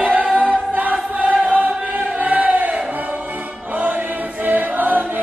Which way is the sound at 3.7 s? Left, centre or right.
Right.